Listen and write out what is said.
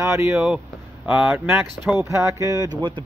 Audio, max tow package with the